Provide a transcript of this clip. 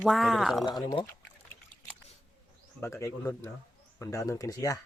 Wow. Kay sa una mo. Baga kay unod, no. Undanon kini siya.